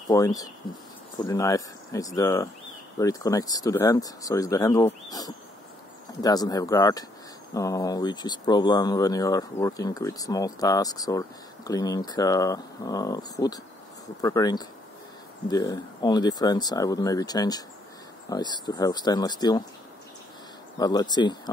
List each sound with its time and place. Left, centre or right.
0.1 s speech: centre
20.7 s speech: centre